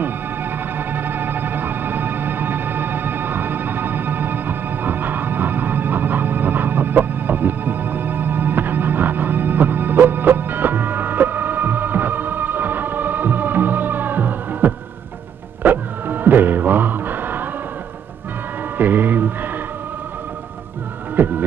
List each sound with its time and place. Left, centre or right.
0.0 s music: right
18.8 s music: right
21.2 s heart murmur: right